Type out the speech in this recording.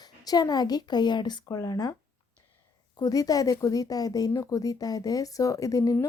ಚೆನ್ನಾಗಿ ಕೈ ಆಡಿಸ್ಕೊಳ್ಳೋಣ. ಕುದೀತಾ ಇದೆ, ಕುದೀತಾ ಇದೆ, ಇನ್ನೂ ಕುದೀತಾ ಇದೆ. ಸೊ ಇದನ್ನಿನ್ನೂ.